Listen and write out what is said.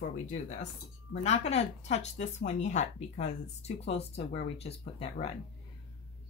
Before we do this, we're not going to touch this one yet because it's too close to where we just put that red.